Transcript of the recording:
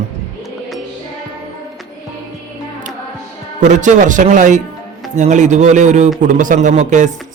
കുറച്ച് വർഷങ്ങളായി ഞങ്ങൾ ഇതുപോലെ ഒരു കുടുംബസംഗമമൊക്കെ.